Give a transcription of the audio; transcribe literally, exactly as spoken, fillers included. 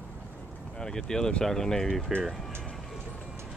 Now to get the other side of the Navy Pier.